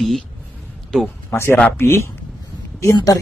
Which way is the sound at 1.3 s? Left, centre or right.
Left.